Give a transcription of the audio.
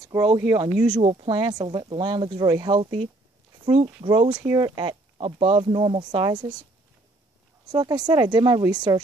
Grow here, unusual plants. The land looks very healthy. Fruit grows here at above normal sizes. So like I said, I did my research.